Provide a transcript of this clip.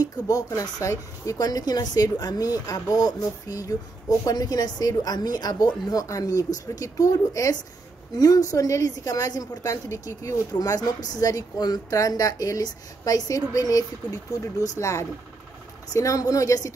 Ku bo ku na sai, i kuandu ki na sedu ami, abo, no fidju, ou kuandu ki na sedu ami, abo, no amigus. Porque tudu es, nin un son delis i ka mas importanti di ki utru, mas no presiza di kontranda elis pa i sedu benefiku di tudu dus ladu. Sinon bu na odja.